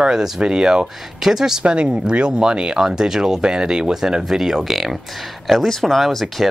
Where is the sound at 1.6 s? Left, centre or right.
Right.